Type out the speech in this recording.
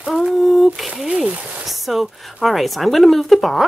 Okay, so, all right, so I'm going to move the box.